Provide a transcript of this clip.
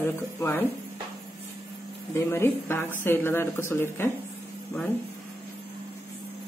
இருக்கு. 1, அதே மாதிரி பேக் சைடில் தான் எடுக்க சொல்லியிருக்கேன். 1.